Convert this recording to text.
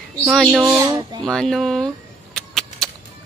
मानो मानो।